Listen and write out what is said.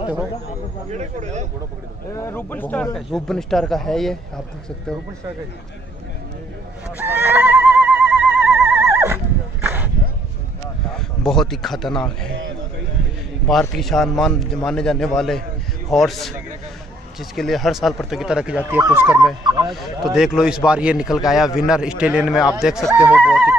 हो। Ruben star का है ये, आप देख सकते हो। बहुत ही खतरनाक है। भारत की शान माने जाने वाले हॉर्स, जिसके लिए हर साल प्रतियोगिता रखी जाती है पुष्कर में। तो देख लो इस बार ये निकल के आया विनर स्टेलियन में, आप देख सकते हो। बहुत ही।